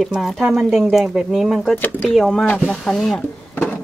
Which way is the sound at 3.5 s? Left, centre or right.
Left.